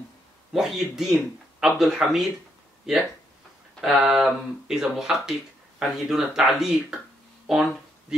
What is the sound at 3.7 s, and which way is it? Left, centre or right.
Speech, centre.